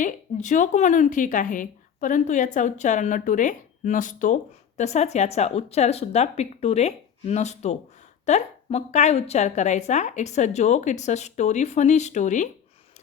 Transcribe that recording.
Joke म्हणून ठीक आहे, परंतु याचा उच्चार नटुरे नसतो. तसाच याचा उच्चारसुद्धा पिकटुरे नसतो. तर मग काय उच्चार करायचा? It's a joke, it's a story, funny story.